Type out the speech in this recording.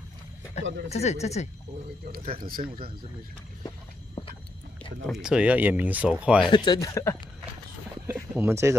在这里，在这里。在很深，我在很深，没事。这也要眼明手快，真的。我们这种。